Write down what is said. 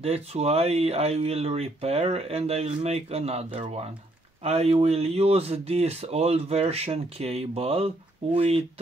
That's why I will repair and I will make another one. I will use this old version cable with